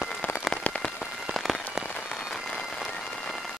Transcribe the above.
(no speech)